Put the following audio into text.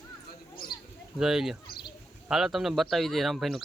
જોઈ લ્યો. હાલો, તમને બતાવી દઈએ રામભાઈનું.